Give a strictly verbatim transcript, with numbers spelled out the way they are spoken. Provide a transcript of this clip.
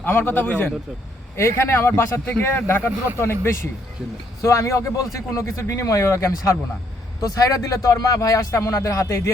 আমার কথা বুঝছেন? এইখানে আমার বাসার থেকে ঢাকার দূরত্ব অনেক বেশি। সো আমি ওকে বলছি কোনো কিছুর বিনিময়ে ওকে আমি ছাড়বো না। তো ছাইরা দিলে তোর মা ভাই আসতাম ওনাদের হাতে দিয়ে।